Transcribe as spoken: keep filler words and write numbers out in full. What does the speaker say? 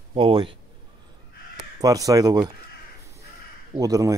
Ovoj far side-ovoj udarnoj.